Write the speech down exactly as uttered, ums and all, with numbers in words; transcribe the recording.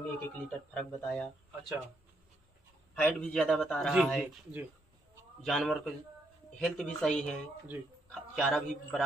एक एक लीटर फर्क बताया। अच्छा। फैट भी ज़्यादा बता रहा है। जी जी। जानवर को हेल्थ भी सही है। जी। चारा भी।